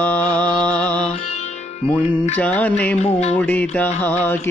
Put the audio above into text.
ಮುಂಜಾನೆ ಮೂಡಿದ ಹಾಗೆ.